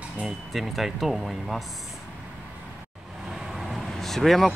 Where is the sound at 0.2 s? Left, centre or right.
Centre.